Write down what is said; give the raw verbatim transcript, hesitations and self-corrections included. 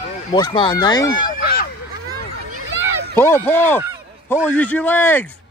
What's my name? Pull, pull, pull, use your legs.